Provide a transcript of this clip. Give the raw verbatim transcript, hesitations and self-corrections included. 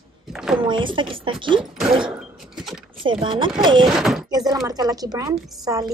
Como esta que está aquí. Uy, se van a caer. Es de la marca Lucky Brand. Salió.